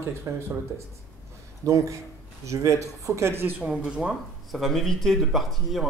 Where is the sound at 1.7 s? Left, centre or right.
Right.